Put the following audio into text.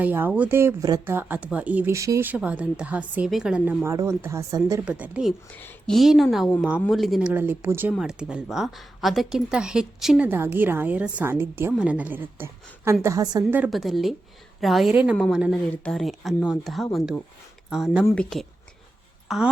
ಯಾವುದೇ ವ್ರತ ಅಥವಾ ಈ ವಿಶೇಷವಾದಂತಹ ಸೇವೆಗಳನ್ನು ಮಾಡುವಂತಹ ಸಂದರ್ಭದಲ್ಲಿ ಏನು ನಾವು ಮಾಮೂಲಿ ದಿನಗಳಲ್ಲಿ ಪೂಜೆ ಮಾಡ್ತೀವಲ್ವ, ಅದಕ್ಕಿಂತ ಹೆಚ್ಚಿನದಾಗಿ ರಾಯರ ಸಾನ್ನಿಧ್ಯ ಮನನಲ್ಲಿರುತ್ತೆ. ಅಂತಹ ಸಂದರ್ಭದಲ್ಲಿ ರಾಯರೇ ನಮ್ಮ ಮನನಲ್ಲಿರ್ತಾರೆ ಅನ್ನುವಂತಹ ಒಂದು ನಂಬಿಕೆ. ಆ.